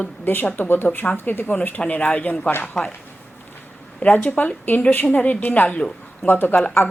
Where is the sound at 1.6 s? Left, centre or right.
Left.